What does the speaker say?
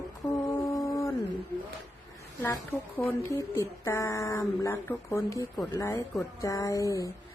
คน รักทุกคนที่ติดตาม รักทุกคนที่กดไลค์กดใจ